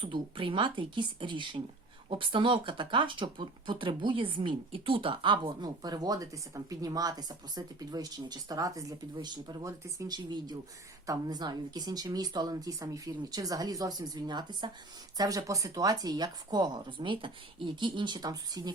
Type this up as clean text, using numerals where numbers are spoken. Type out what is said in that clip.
Приймати якісь рішення. Обстановка така, що потребує змін. І тут або, ну, переводитися, там, підніматися, просити підвищення, чи старатись для підвищення, переводитись в інший відділ, там, не знаю, в якесь інше місто, але на тій самій фірмі, чи взагалі зовсім звільнятися. Це вже по ситуації, як в кого, розумієте? І які інші там сусідні.